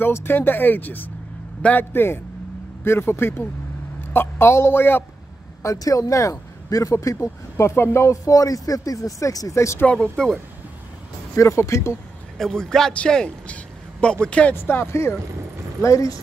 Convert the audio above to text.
Those tender ages back then, beautiful people, all the way up until now, beautiful people. But from those 40s, 50s, and 60s, they struggled through it, beautiful people. And we've got change, but we can't stop here, ladies.